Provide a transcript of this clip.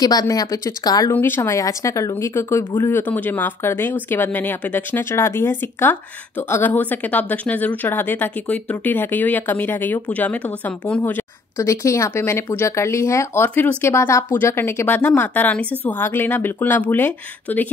के बाद मैं यहाँ पे चुचकार लूंगी, क्षमा याचना कर लूंगी कि कोई भूल हुई हो तो मुझे माफ़ कर दें। उसके बाद मैंने यहाँ पे दक्षिणा चढ़ा दी है सिक्का, तो अगर हो सके तो आप दक्षिणा जरूर चढ़ा दें ताकि कोई त्रुटि रह गई हो या कमी रह गई हो पूजा में तो वो संपूर्ण हो जाए। तो देखिए यहाँ पे मैंने पूजा कर ली है। और फिर उसके बाद आप पूजा करने के बाद ना माता रानी से सुहाग लेना बिल्कुल ना भूलें। तो देखिए।